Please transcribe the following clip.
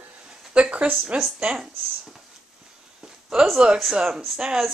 The Christmas Dance. Those look some snazzy.